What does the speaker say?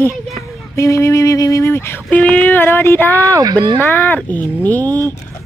Wih, wih, wih, wih, wih, wih, wih, wih, wih, wih, wih, wadidaw, benar ini.